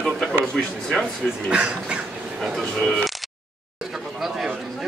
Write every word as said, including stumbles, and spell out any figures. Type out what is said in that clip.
Вот такой обычный сеанс с людьми. Это же... Как вот на две вот.